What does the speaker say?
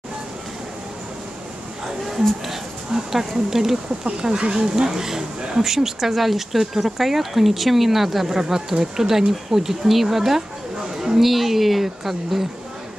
Вот так вот далеко показывают, да? В общем, сказали, что эту рукоятку ничем не надо обрабатывать. Туда не входит ни вода, ни как бы.